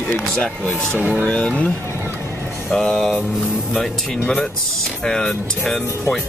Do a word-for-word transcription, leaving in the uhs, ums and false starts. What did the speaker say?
Exactly. So we're in um, nineteen minutes and ten point.